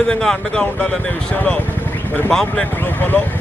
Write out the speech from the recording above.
విధంగా అండగా ఉండాలనే విషయంలో మరి పాంప్లెట్ రూపంలో.